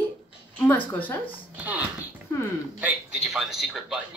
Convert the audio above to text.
Más cosas. Hey, did you find the secret button?